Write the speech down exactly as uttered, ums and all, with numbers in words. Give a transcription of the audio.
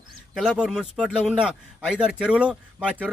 తెల్లాపూర్ మున్సిపాలిటీలో ఉన్న ఐదారు చెరువులు మా చెరువు.